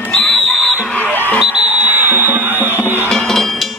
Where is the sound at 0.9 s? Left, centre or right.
Left.